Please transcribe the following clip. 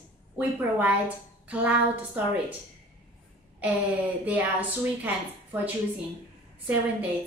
We provide cloud storage. There are three kinds for choosing: 7 days.